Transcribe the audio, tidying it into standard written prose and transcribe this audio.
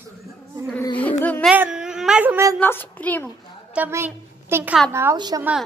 Mais ou menos nosso primo. Também tem canal, chama.